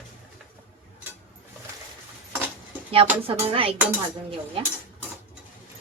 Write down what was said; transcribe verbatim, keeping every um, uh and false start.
हे आपण सगळं ना एकदम भाजून घेऊया.